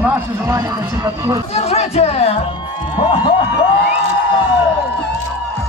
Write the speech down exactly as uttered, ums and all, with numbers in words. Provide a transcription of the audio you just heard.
Наше желание для. Держите! Хо-хо-хо!